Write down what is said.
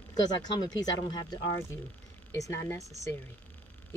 Because I come in peace, I don't have to argue. It's not necessary.